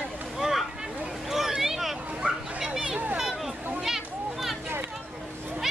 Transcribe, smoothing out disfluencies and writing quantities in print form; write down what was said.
Look at me. Yes, come on.